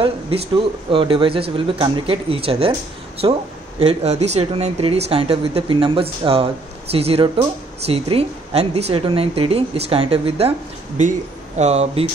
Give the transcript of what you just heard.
These two devices will be communicate each other. So this L293D is connected with the pin numbers C0 to C3, and this L293D is connected with the B.